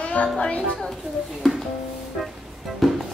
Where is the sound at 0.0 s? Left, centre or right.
Left.